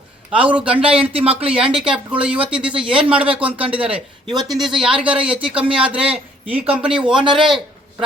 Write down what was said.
ಅವರು ಗಂಡ ಹೆಂಡತಿ ಮಕ್ಕಳು ಹ್ಯಾಂಡಿಕ್ಯಾಪ್ಟ್ಗಳು. ಇವತ್ತಿನ ದಿವಸ ಏನು ಮಾಡಬೇಕು ಅಂದ್ಕೊಂಡಿದ್ದಾರೆ? ಇವತ್ತಿನ ದಿವಸ ಯಾರಿಗಾರ ಹೆಚ್ಚು ಕಮ್ಮಿ ಆದರೆ ಈ ಕಂಪನಿ ಓನರೇ.